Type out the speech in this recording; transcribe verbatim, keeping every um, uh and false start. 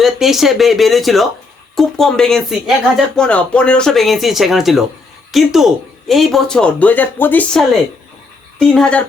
তেইশে বেরিয়েছিল, খুব কম ভ্যাকেন্সি, এক হাজার পনেরোশো ভ্যাকেন্সি সেখানে ছিল। কিন্তু এই বছর দু হাজার পঁচিশ সালে তিন হাজার।